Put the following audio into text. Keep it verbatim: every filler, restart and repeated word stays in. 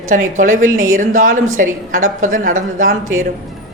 எத்தனை தொலைவில் நீ இருந்தாலும் சரி, நடப்பது நடந்துதான் தீரும்.